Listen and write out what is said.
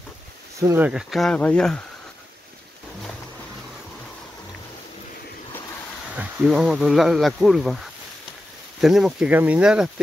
Suena la cascada para allá. Aquí vamos a doblar la curva. Tenemos que caminar hasta